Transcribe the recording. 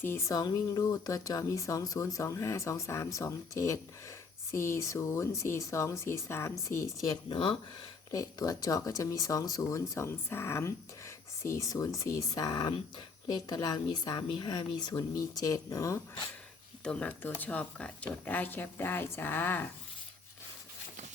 42 วิ่งรูดตัวจอมี 20 25 23 27 40 42 43 47 เนาะเลขตัวเจาะก็จะมี 20 23 40 43 เลขตารางมี 3 มี 5 มี 0 มี 7 เนาะ ตัวมักตัวชอบก็จดได้แคปได้จ้า